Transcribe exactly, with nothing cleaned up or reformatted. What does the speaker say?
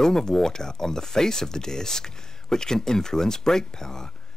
Film of water on the face of the disc which can influence brake power.